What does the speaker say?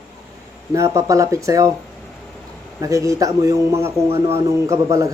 Na papalapit sa'yo. Nakikita mo yung mga kung ano-anong kababalaghan.